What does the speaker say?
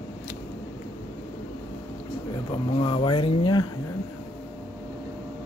Ayan po ang mga wiring niya. Ayan.